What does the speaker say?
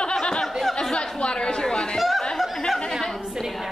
As much water as you wanted. Now I'm sitting there.